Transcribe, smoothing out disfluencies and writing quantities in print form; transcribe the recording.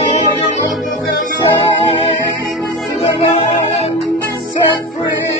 Set free.